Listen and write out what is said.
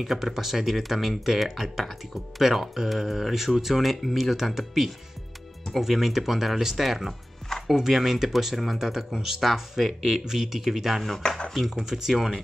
Per passare direttamente al pratico, però risoluzione 1080p, ovviamente può andare all'esterno, ovviamente può essere montata con staffe e viti che vi danno in confezione.